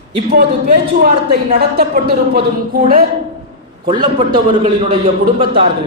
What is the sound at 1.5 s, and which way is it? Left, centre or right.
Speech, right.